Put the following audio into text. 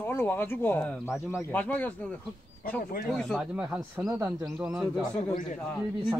올라와가지고 예, 마지막에. 마지막에 흙 거기서 마지막에 한 서너 단 정도는 일비산.